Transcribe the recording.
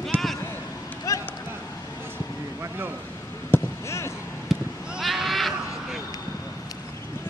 Gas.